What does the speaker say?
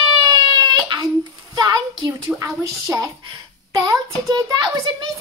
And thank you to our chef, Belle, today. That was amazing.